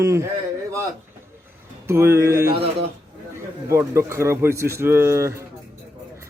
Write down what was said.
তুই বড্ড খারাপ হয়েছিস রে।